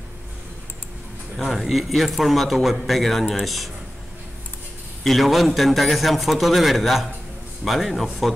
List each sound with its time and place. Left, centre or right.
1.3 s speech: centre
5.0 s speech: centre